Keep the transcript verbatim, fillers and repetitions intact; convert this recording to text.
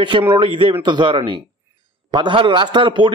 విషయంలోనూ ఇదే వింత ధోరణి. పదహారు రాష్ట్రాలు పోటీ.